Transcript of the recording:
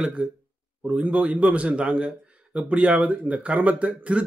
ஒரு இன்ஃபர்மேஷன் தாங்க. எப்படியாவது இந்த கர்மத்தை.